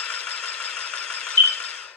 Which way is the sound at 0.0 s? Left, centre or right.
Left.